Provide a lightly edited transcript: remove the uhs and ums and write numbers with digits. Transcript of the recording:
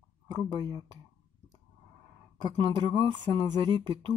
Рубаяты. Как надрывался на заре петух.